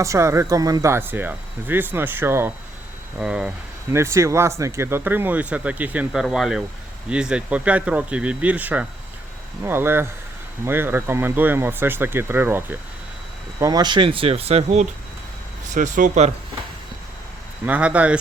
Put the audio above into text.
Наша рекомендація. Звісно, що не всі власники дотримуються таких інтервалів, їздять по 5 років і більше. Ну, але ми рекомендуємо все ж таки 3 роки. По машинці все good, все супер. Нагадаю,